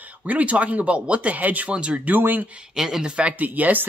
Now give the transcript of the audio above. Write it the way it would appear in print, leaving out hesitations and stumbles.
We're going to be talking about what the hedge funds are doing and the fact that, yes,